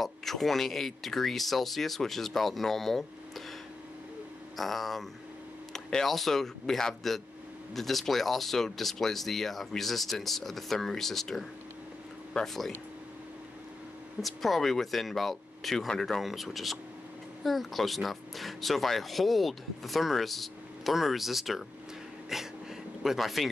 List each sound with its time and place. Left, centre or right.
0.0 s speech: centre
4.6 s speech: centre
14.2 s speech: centre
22.3 s a sound: centre
23.0 s speech: centre